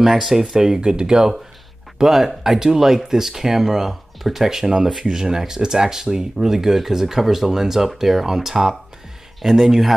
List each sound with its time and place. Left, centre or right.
0.0 s speech: centre
0.7 s speech: right
2.0 s speech: centre
4.6 s speech: right; by 9.9 s centre